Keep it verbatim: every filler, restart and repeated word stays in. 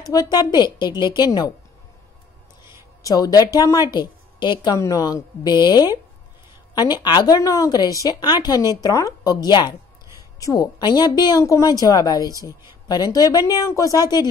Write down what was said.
વત્તા બે એટલે કે નવ. ચૌદ અઠ્ઠા માટે એકમનો અંક બે અને આગળનો અંક રહેશે આઠ અને ત્રણ અગિયાર. જુઓ, અહીંયા બે અંકોમાં જવાબ આવે છે, પરંતુ એ બંને અંકો સાથે જ.